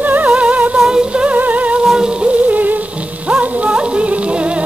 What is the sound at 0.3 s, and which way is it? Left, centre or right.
Humming, right.